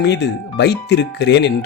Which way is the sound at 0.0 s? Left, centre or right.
Left.